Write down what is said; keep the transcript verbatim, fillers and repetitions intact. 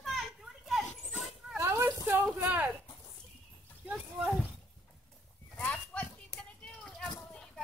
Come on, do it again. Keep going through. That was so good. Good boy. That's what she's gonna do, Emily. You